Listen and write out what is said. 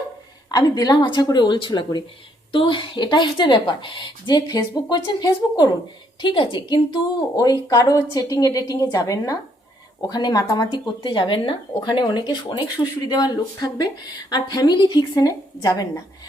আমি দিলাম আচ্ছা করে ওলছোলা করে। তো এটাই হচ্ছে ব্যাপার, যে ফেসবুক করছেন ফেসবুক করুন, ঠিক আছে, কিন্তু ওই কারো চ্যাটিংয়ে ডেটিংয়ে যাবেন না, ওখানে মাতামাতি করতে যাবেন না, ওখানে অনেকে অনেক সুশ্রী দেওয়ার লোক থাকবে, আর ফ্যামিলি ফিকশনে যাবেন না।